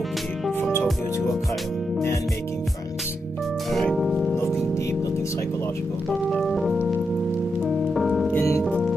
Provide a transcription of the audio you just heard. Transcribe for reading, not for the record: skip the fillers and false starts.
From Tokyo to Hokkaido and making friends. Alright, nothing deep, nothing psychological about that. In